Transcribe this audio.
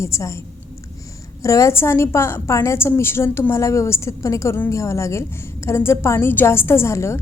घ्यायचं आहे. रव्याचं आणि पाण्याचं मिश्रण तुम्हाला व्यवस्थितपणे करून घ्यावं लागेल, कारण जर पाणी जास्त झालं.